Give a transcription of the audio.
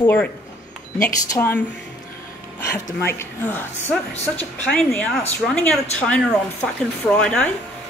For it next time. I have to make, oh, it's such a pain in the ass running out of toner on fucking Friday.